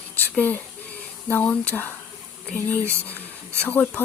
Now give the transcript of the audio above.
집에 나 혼자 괜히 서글퍼.